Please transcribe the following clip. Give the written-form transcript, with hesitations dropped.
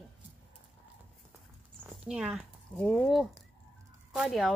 เนี่ยโอ้ ก็เดี๋ยว